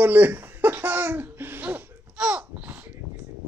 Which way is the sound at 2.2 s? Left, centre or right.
Centre.